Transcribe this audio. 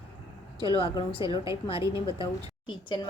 ચલો, આગળ હું સેલો ટેપ મારીને બતાવું છું. કિચનમાં.